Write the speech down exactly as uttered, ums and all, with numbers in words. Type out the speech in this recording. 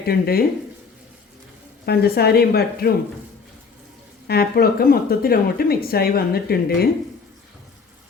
ഉണ്ട്. പഞ്ചസാരയും ബട്ടറും ആപ്പിളൊക്കെ മൊത്തത്തിൽ അങ്ങോട്ട് മിക്സായി വന്നിട്ടുണ്ട്.